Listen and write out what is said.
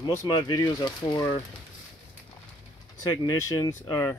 Most of my videos are for technicians or